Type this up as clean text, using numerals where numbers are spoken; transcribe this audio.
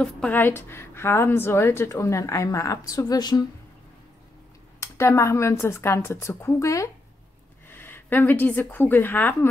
Griffbereit haben solltet, um dann einmal abzuwischen. Dann machen wir uns das Ganze zur Kugel. Wenn wir diese Kugel haben